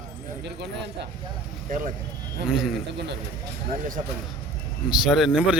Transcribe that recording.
సరే, నెంబర్.